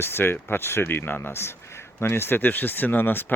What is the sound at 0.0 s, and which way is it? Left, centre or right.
Speech, left.